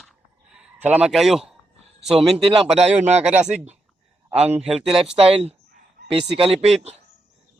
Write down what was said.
Salamat kayo. So maintain lang padayon, mga kadasig, ang healthy lifestyle, physically fit.